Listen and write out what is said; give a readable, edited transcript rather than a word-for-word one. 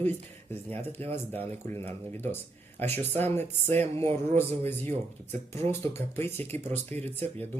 Зняти для вас даний кулінарний відос. А що саме, це морозиво з йогурту. Це просто капець, який простий рецепт. Я думаю,